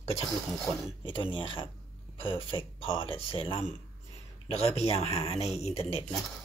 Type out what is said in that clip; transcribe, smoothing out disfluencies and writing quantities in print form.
กระชับรูขุมขนไอ้ตัวเนี้ยครับ Perfect Pore Serum แล้วก็พยายามหาในอินเทอร์เน็ตนะ